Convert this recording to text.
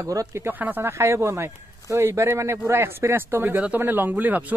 ঘৰত কেতিয়াও খানা চানা খায়ে পোৱা নাই। তো এইবাৰে মানে পুৰা এক্সপিৰিয়েঞ্চটো, অভিজ্ঞতাটো মানে লং বুলি ভাবছো।